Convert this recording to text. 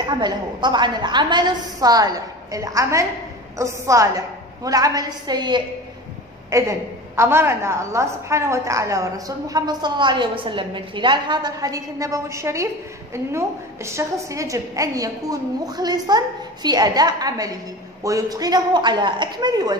عمله. طبعا العمل الصالح، العمل الصالح مو العمل السيء. إذن أمرنا الله سبحانه وتعالى والرسول محمد صلى الله عليه وسلم من خلال هذا الحديث النبوي الشريف أنه الشخص يجب أن يكون مخلصا في أداء عمله ويتقنه على أكمل وجه.